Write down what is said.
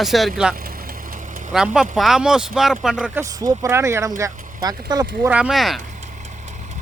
சரிக்கலாம். ரொம்ப farm house மாதிரி பண்ணுறதுக்கு சூப்பரான இடம்ங்க. பக்கத்தில் பூராமே.